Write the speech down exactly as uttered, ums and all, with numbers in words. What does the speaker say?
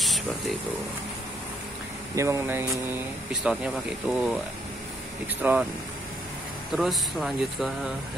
Seperti itu. Ini mengenai pistonnya pakai itu Xtron. Terus lanjut ke